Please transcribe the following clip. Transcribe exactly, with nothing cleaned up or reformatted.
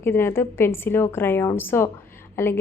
ഇതിനകത്ത് പെൻസിലോ ക്രയോൺസോ അല്ലെങ്കിൽ.